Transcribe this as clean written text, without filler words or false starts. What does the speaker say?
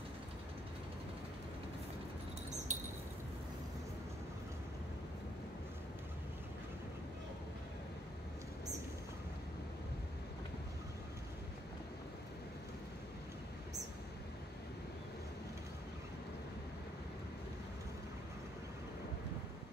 (no speech)